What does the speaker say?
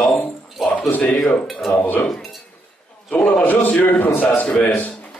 Bart Terstegen en andersum. Ze waor nog mer zjus jeugdprinses gewaes.